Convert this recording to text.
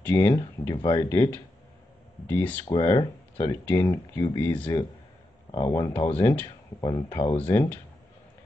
10 divided d square, sorry, 10 cube is 1000, 1000.